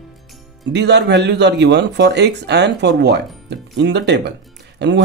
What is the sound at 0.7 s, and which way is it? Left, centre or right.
Speech, right.